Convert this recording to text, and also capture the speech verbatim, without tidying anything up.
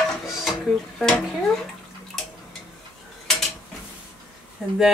Scoop back here. And then